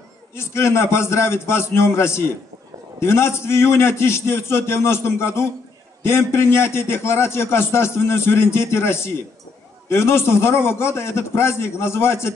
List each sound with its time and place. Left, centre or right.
0.3 s a man's voice: left